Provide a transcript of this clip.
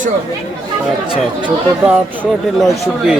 আচ্ছা, ছোটটা 800, এটা 920।